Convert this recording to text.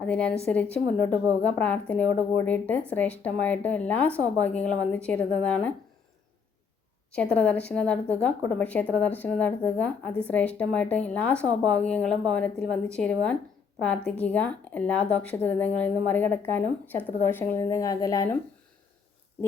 അതിനനുസരിച്ച് മുന്നോട്ട് പോവുക. പ്രാർത്ഥനയോട് കൂടിയിട്ട് ശ്രേഷ്ഠമായിട്ട് എല്ലാ സൗഭാഗ്യങ്ങളും വന്നു ചേരുന്നതാണ്. ക്ഷേത്ര ദർശനം നടത്തുക, കുടുംബക്ഷേത്ര ദർശനം നടത്തുക. അതിശ്രേഷ്ഠമായിട്ട് എല്ലാ സൗഭാഗ്യങ്ങളും ഭവനത്തിൽ വന്നു ചേരുവാൻ പ്രാർത്ഥിക്കുക. എല്ലാ ദോഷ ദുരിതങ്ങളിൽ നിന്നും മറികടക്കാനും ശത്രുദോഷങ്ങളിൽ നിന്നും അകലാനും.